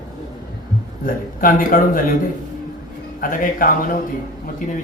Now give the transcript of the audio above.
झाले, कांदे काढून झाले होते. आता काही कामं नव्हती. मग तिने.